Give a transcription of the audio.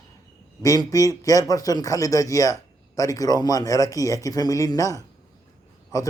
বিএনপির চেয়ারপারসন খালেদা জিয়া, তারেক রহমান, এরা কি একই ফ্যামিলির না? অথচ